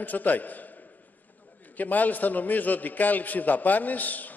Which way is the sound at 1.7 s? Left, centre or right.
Left.